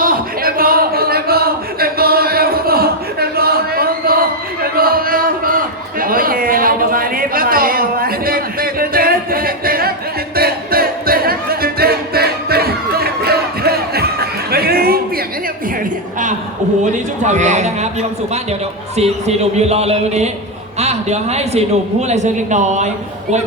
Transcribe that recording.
เอ็มโบเอ็มโบเอ็มโบเอ็มโบเอ็มโบเอ็มโบเอ็มโบเอ็มโบ โอเคเราประมาณนี้ประมาณนี้ประมาณนี้ เต้นเต้นเต้นเต้นเต้นเต้นเต้นเต้นเต้นเต้นเต้นเต้นเต้น เฮ้ยเฮ้ยเปียกนะเนี่ยเปียกเนี่ย อ่ะโอ้โหวันนี้ชุ่มฉ่ำอีกแล้วนะครับมีความสุขมากเดี๋ยวสี่หนุ่มยืนรอเลยวันนี้อ่ะเดี๋ยวให้สี่หนุ่มพูดอะไรสักเล็กน้อยอวย